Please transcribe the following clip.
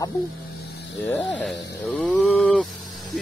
É,